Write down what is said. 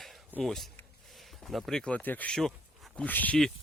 Ось. Наприклад, якщо в кущі.